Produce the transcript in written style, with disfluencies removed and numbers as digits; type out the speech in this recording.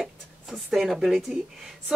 Sustainability. So